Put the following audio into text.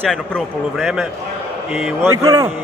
Sjajno prvo poluvreme i u odbrani.